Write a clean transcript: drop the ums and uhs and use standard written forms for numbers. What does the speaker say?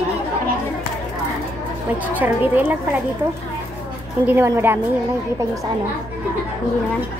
May chicharon dito. Yan lang pala dito. Hindi naman madami yung nakikita nyo sa ano. Hindi naman.